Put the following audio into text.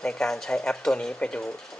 ในการใช้แอปตัวนี้ไปดู